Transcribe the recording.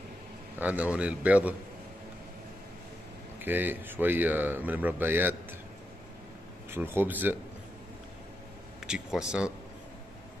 عندنا هون البيض، okay، شوية من المربيات في الخبز، petit croissant.